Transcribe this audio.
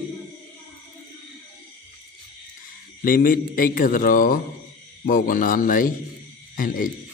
Limit x ខិតទៅបូកអនន្តនៃ nx។